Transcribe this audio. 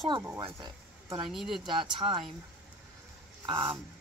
Horrible with it, but I needed that time.